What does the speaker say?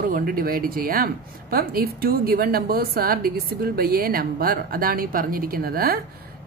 കൊണ്ട് ഡിവൈഡ് ചെയ്യാം. അപ്പം if two given numbers are divisible by a number, അതാണ് ഈ പറഞ്ഞിരിക്കുന്നത്.